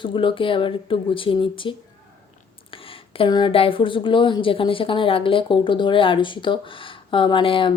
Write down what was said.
গুলোকে আবার একটু গুছিয়ে নিচ্ছি, কেননা ড্রাই ফ্রুটসগুলো যেখানে সেখানে রাখলে কৌটো ধরে আরুষি তো মানে।